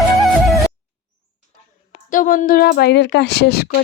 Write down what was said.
তো বন্ধুরা, বাইরের কাজ শেষ করে।